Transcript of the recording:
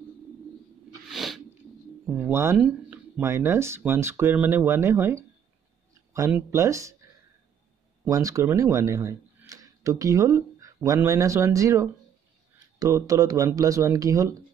One minus one square মানে ওৱানে হয়, one plus one square মানে ওৱানে হয়। তো কি হ'ল? One minus one zero'. তো তলত one plus one কি হ'ল?